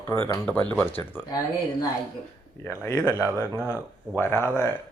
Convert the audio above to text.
രണ്ട് പല്ല് പറിച്ചെടുത്ത്. ഇളകിയിരുന്നായിരിക്കും. ഇളയതല്ല, അതങ്ങ് വരാതെ.